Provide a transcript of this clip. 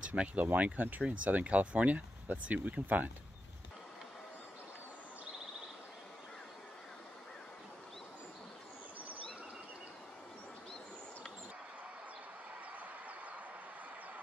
Temecula wine country in Southern California. Let's see what we can find.